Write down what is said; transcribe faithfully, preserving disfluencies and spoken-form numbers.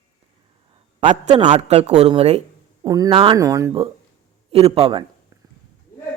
பத்து நாட்களுக்கு ஒரு முறை உண்ணா நோன்பு இருப்பவன்.